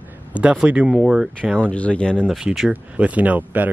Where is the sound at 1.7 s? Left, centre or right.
Centre.